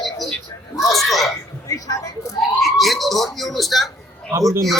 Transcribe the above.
কিন্তু নষ্ট হয়। যেহেতু ধর্মীয় অনুষ্ঠান, ধর্মীয়।